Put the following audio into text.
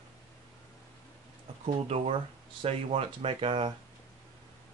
A cool door. Say you want it to make a